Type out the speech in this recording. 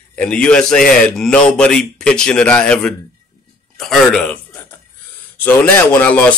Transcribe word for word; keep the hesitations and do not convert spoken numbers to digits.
And the U S A had nobody pitching that I ever heard of. So in that one, I lost.